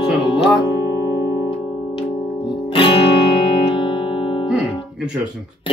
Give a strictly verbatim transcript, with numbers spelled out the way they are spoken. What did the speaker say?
Sound a lot. Hmm, interesting.